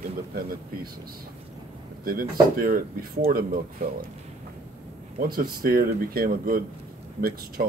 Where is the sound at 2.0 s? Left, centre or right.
Right.